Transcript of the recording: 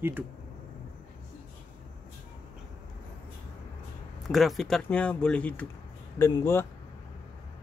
Hidup. Graphic cardnya boleh hidup. Dan gue